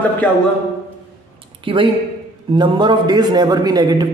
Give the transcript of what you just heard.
मतलब क्या हुआ कि भाई number of days never be negative.